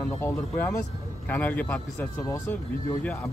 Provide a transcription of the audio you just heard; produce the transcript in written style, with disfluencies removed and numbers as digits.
Qoldirib qo'yamiz. Kanalga подписаться bosib, videoga.